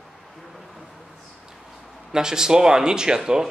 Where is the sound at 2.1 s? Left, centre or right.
Centre.